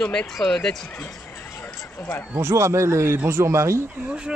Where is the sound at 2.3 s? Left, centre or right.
Right.